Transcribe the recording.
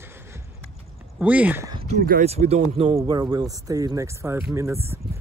We, tour guides, we don't know where we'll stay next 5 minutes.